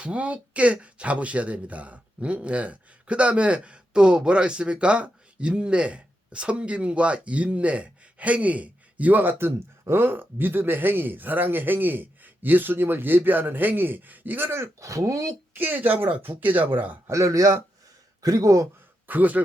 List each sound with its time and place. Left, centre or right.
0.0 s speech: right
9.4 s speech: right
15.5 s speech: right
17.1 s speech: right
19.0 s a man's voice: right